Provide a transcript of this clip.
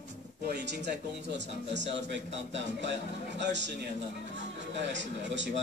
我已经在工作场合 celebrate countdown 快20年了，快20年。我喜欢。